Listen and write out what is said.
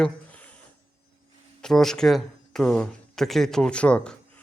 Трошки, то такий толчок.